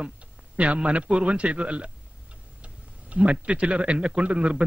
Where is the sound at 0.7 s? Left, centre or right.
Right.